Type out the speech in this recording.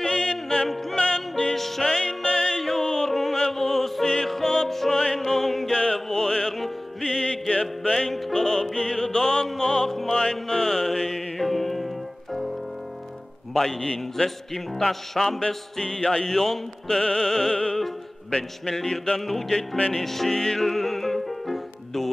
ווי נעמט מען די שיינע יארן וואס איך האב שוין אנגעוואוירן, ווי געבענקט האב איך דא נאך מיין היים. ביי אונז עס קומט א שבת צי א יום טוב, בענטשט מען ליכט, דערנאך גייט מען אין שול. דא.